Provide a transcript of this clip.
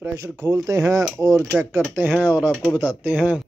Pressure खोलते हैं और चेक करते हैं और आपको बताते हैं।